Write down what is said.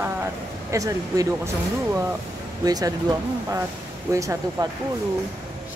Sorry, W202, W124, W140.